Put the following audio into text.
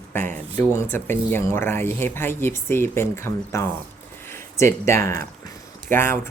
8 ดวงจะเป็นอย่างไรให้ไพ่ยิปซีเป็นคำตอบ 7 ดาบ 9